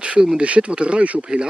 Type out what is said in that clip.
Filmen, er zit wat ruis op helaas.